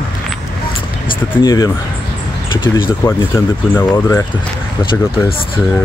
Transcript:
Niestety nie wiem, czy kiedyś dokładnie tędy płynęła Odra, dlaczego to jest